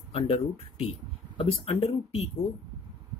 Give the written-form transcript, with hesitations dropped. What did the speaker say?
Under root T. अब इस under root T को